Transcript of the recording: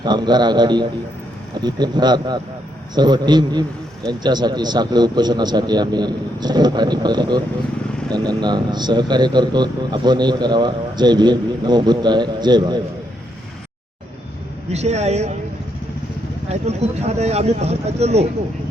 कामगार आघाडी, आदित्य खरात, सर्व टीम यांच्यासाठी साखळी उपोषणासाठी आम्ही सहकार्य करतो, त्यांना सहकार्य करतो. आपणही करावा. जय भीम, नमो बुद्धाय, जय भारत. विषय आहे, टायटल खूप छान आहे. आम्ही भारताचे लोक.